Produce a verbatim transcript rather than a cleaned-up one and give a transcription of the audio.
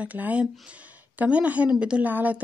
بشكل عام. كمان أحيانا بيدل على.